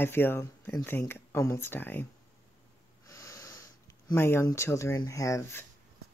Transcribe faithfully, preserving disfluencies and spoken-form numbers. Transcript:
I feel and think almost die. My young children have.